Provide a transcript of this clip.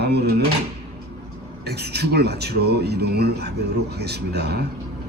다음으로는 X축을 맞추러 이동을 해보도록 하겠습니다.